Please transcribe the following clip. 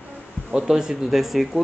어떤 시도 될 수 있고.